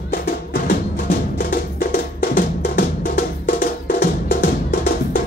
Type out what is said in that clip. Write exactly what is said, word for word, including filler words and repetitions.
(no speech)